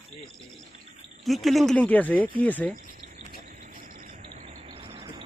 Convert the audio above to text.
কি killing killing কি আছে, কি আছে?